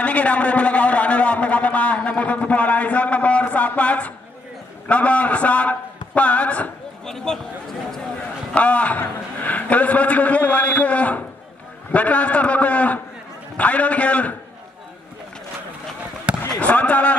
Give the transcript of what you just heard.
निकै राम्रो लगाउ हानेर आफ्नो खातामा नम्बर 2 आयोजक नम्बर 7-5, नम्बर 7-5। यसपछिको खेल भनेको भेटराजतर्फको फाइनल खेल सञ्चालन।